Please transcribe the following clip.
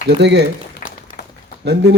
ಜೊತೆಗೆ ನಂದಿನಿ.